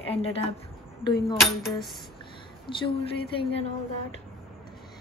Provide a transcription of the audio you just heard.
Ended up doing all this jewelry thing and all that.